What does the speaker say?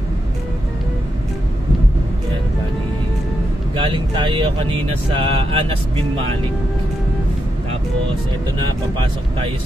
Ayan, bali galing tayo kanina sa Anas bin Malik. Tapos eto na, papasok tayo.